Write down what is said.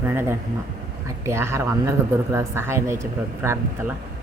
నిండా తింటున్నాం. అట్టి ఆహారం అందరికీ దొరికేలాగా సహాయం దయచే ప్రార్థనల.